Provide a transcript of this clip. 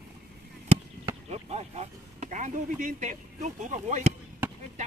ไปครับการดูพี่ดีนเตะลูกผูกับหัวอีกจับ